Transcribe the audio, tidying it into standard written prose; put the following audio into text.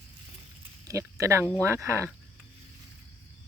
เห็ดกระดังหัวค่ะ